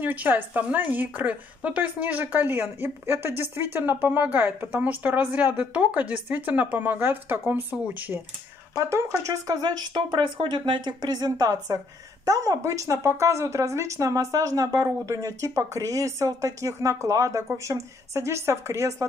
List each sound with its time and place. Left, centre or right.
0.0 s a woman's voice: right
8.7 s speech: right